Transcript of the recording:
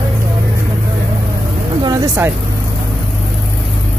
I'm going on this side.